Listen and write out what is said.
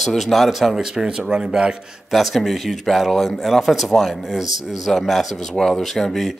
So there's not a ton of experience at running back. That's going to be a huge battle. And offensive line is massive as well. There's going to be